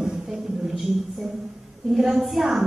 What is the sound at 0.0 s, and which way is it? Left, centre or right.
Music, centre.